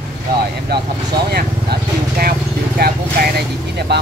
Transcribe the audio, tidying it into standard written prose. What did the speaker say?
Rồi em đo thông số nha. Đó, chiều cao của cây này vị trí này.